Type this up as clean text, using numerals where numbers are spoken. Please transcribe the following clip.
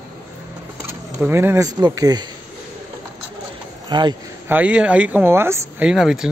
Pues miren, es lo que hay. Ahí como vas, hay una vitrina.